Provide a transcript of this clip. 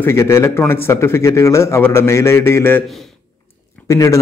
Electronic സർട്ടിഫിക്കറ്റുകൾ അവരുടെ mail IDയിൽ പിന്നീട്.